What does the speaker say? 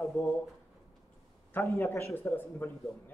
Albo ta linia cache'u jest teraz inwalidą, nie?